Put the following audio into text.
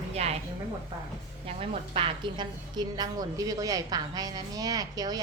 ใหญ่ ยังไม่หมดปาก ยังไม่หมดปากกินกันกินองุ่นที่พี่ก็ใหญ่ฝากให้นะเนี่ยเคี้ยว